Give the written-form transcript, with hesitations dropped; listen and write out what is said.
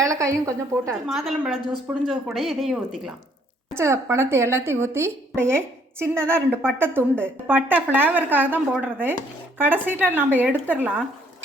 ஏலக்காயும் கொஞ்சம் போட்டு மாதுளம்பழம் ஜூஸ் புழிஞ்சது கூட இதையும் ஊற்றிக்கலாம். பழத்தை எல்லாத்தையும் ஊற்றி அப்படியே சின்னதாக 2 பட்டை துண்டு, பட்டை ஃப்ளேவருக்காக தான் போடுறது. கடைசியில் நம்ம எடுத்துடலாம்.